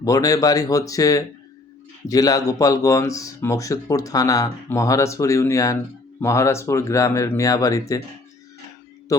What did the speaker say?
বোনের বাড়ি হচ্ছে জেলা গোপালগঞ্জ, মুকসুদপুর থানা, মহারাজপুর ইউনিয়ন, মহারাজপুর গ্রামের মিয়াবাড়িতে। তো।